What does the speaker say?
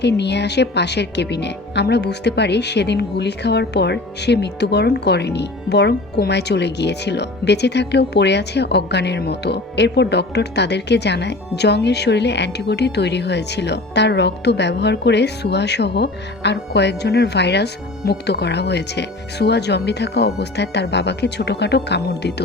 নিয়ে আসে পাশের কেবিনে। আমরা বুঝতে পারি সেদিন গুলি খাওয়ার পর সে মৃত্যুবরণ করেনি, বরং কোমায় চলে গিয়েছিল। বেঁচে থাকলেও পড়ে আছে অজ্ঞানের মতো। এরপর ডক্টর তাদেরকে জানায় জং এর শরীরে অ্যান্টিবডি তৈরি হয়েছিল, তার রক্ত ব্যবহার করে সুহা সহ আর কয়েকজনের ভাইরাস মুক্ত করা হয়েছে। সুহা জম্বি থাকা অবস্থায় তার বাবাকে ছোটখাটো কামড় দিত।